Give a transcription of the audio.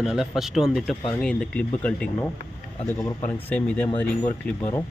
அதனால் ஃபஸ்ட்டு வந்துட்டு பாருங்கள் இந்த கிளிப்பு கழட்டிக்கணும். அதுக்கப்புறம் பாருங்கள் சேம் இதே மாதிரி இங்கே ஒரு கிளிப் வரும்.